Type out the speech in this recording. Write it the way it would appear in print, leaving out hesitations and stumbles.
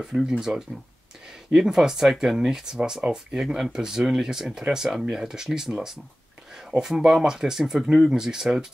Beflügeln sollten. Jedenfalls zeigte er nichts, was auf irgendein persönliches Interesse an mir hätte schließen lassen. Offenbar machte es ihm Vergnügen, sich selbst